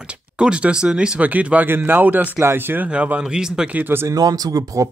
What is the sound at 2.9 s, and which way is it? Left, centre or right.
Speech, right.